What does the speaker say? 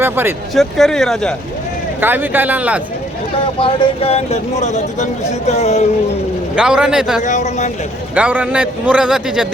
व्यापारी? शेतकरी राजा. काय विकायला आणला आज? काय पारडे काय आणल्यात मुरा जाती. गावरान नाही तर? गावरान आणल्यात. गावरान नाहीत, मुरा जातीच्या.